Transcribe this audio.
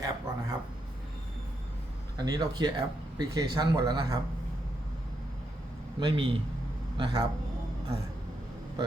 แอปก่อนนะครับ อันนี้เราเคลียร์แอปพลิเคชันหมดแล้วนะครับ ไม่มีนะครับ